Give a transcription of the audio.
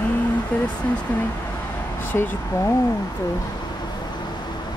Interessante também. Cheio de ponta.